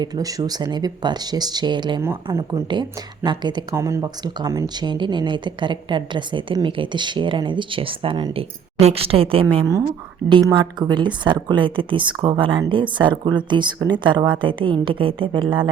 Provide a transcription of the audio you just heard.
రేట్లో షూస్ అనేవి పర్చేస్ చేయలేము అనుకుంటే నాకైతే కామెంట్ బాక్స్లో కామెంట్ చేయండి. నేనైతే కరెక్ట్ అడ్రస్ అయితే మీకైతే షేర్ అనేది చేస్తానండి. నెక్స్ట్ అయితే మేము డీమార్ట్కు వెళ్ళి సరుకులు అయితే తీసుకోవాలండి. సరుకులు తీసుకుని తర్వాత అయితే ఇంటికైతే వెళ్ళాలి.